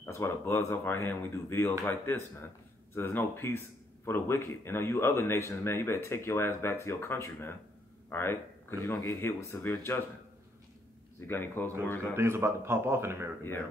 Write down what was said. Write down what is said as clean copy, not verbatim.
That's why the blood's off our hand when we do videos like this, man. So there's no peace for the wicked. You know, you other nations, man, you better take your ass back to your country, man. All right? Because you're going to get hit with severe judgment. So you got any closing words? Things about to pop off in America, man.